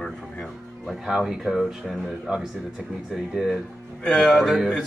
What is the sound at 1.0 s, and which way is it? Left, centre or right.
Speech, centre.